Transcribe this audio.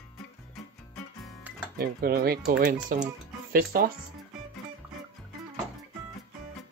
I'm gonna go in some fish sauce.